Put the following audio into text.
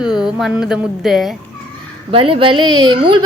ಮಣ್ಣದ ಮುದ್ದೆ. ಬಲೆ ಬಲೆ ಮೂಲ್.